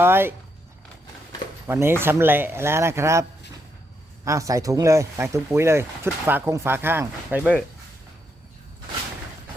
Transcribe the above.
อย วันนี้ชำแหละแล้วนะครับ เอาใส่ถุงเลย ใส่ถุงปุ๋ยเลย ชุดฝาคงฝาข้างไฟเบอร์